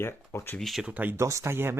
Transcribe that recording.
Oczywiście tutaj dostajemy.